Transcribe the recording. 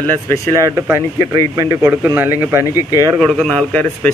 സ്പെഷ്യലായിട്ട് പനിക്ക് ട്രീറ്റ്മെൻറ്റ് കൊടുക്കുന്ന അല്ലെങ്കിൽ പനിക്ക് കെയർ കൊടുക്കുന്ന ആൾക്കാർ.